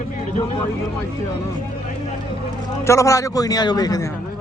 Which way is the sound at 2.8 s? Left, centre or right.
Centre.